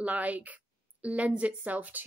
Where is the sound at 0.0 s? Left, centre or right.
Right.